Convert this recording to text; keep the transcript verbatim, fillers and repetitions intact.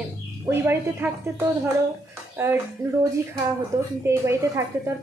ওই বাড়িতে থাকতে তো ধরো রোজই খাওয়া হতো, কিন্তু এই বাড়িতে থাকতে তো আর।